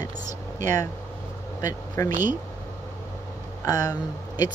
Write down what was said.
Yeah. But for me, it's